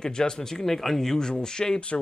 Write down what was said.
Adjustments. You can make unusual shapes or